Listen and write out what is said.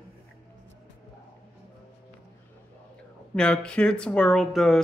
Now, Kids World does